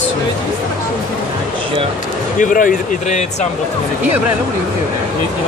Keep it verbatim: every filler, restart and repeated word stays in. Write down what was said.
Io però i, i tre Zambot me li Io prendo pure io. Io.